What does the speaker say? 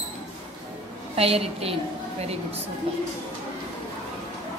பெயரிட்டேன். Very good, super.